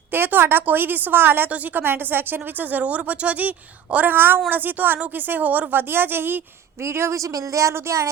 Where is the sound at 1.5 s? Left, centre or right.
Right.